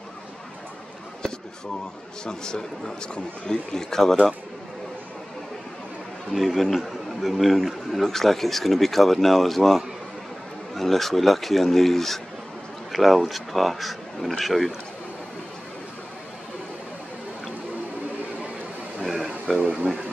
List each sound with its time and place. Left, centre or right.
2.2 s a man's voice: centre
6.3 s a man's voice: centre
19.0 s a sound: centre